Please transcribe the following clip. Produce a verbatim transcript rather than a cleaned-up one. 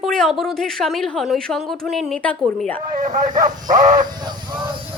পরে অবরোধে সামিল হন ওই সংগঠনের নেতাকর্মীরা।